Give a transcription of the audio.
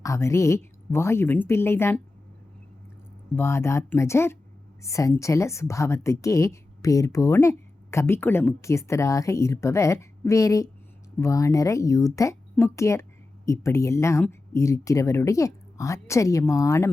அவரே வாயுவின் பிள்ளைதான். வாதாத்மஜர் சஞ்சல சுபாவத்துக்கே பேர் போன கபிகுல முக்கியஸ்தராக இருப்பவர் வேறே, வானர யூத முக்கியர். இப்படியெல்லாம் இருக்கிறவருடைய ஆச்சரியமான.